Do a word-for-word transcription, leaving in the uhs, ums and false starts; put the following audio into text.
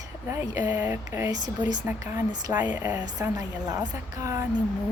Да, си Борис накани, sana je lazakani.